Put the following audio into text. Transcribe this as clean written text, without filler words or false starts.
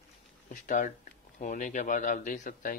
Start होने के बाद आप देख सकते हैं।